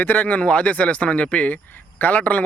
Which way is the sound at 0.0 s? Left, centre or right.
Centre.